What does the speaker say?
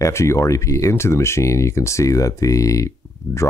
After you RDP into the machine, you can see that the